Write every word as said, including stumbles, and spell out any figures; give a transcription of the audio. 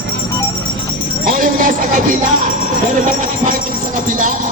O yung nasa kabila, meron ba nakaparking sa kabila?